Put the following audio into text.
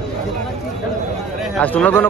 आज तुम लोग दोनों।